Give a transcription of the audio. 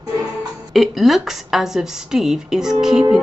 It looks as if Steve is keeping